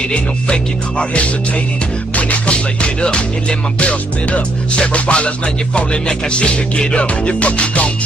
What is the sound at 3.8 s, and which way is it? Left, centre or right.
Music, left.